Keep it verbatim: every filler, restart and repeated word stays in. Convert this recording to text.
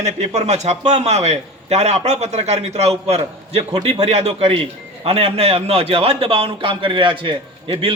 અને પેપરમાં છાપવામાં આવે ત્યારે આપણા પત્રકાર મિત્રો ઉપર જે ખોટી ફરિયાદો કરી અને એમને એમનો જે અવાજ દબાવવાનું કામ કરી રહ્યા છે એ બિલ.